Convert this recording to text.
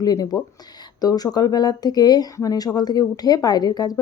তুলে নেব। তো সকালবেলার থেকে মানে সকাল থেকে উঠে বাইরের কাজ।